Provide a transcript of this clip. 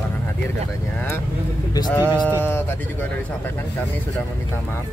Hadir katanya. Tadi juga sudah disampaikan kami sudah meminta maaf.